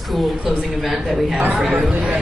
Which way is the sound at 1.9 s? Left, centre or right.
Right.